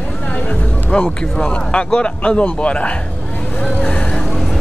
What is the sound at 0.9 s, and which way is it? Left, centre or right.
Speech, left.